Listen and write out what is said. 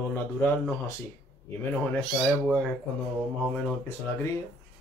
Natural no es así, y menos en esta época, que es cuando más o menos empieza la cría.